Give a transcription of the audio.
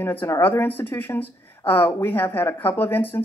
Units in our other institutions. We have had a couple of instances.